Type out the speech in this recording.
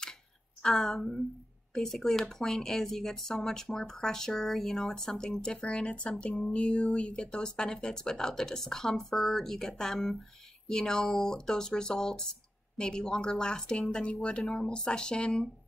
Basically, the point is you get so much more pressure, you know, it's something different, it's something new. You get those benefits without the discomfort. You get them, you know, those results maybe longer lasting than you would a normal session.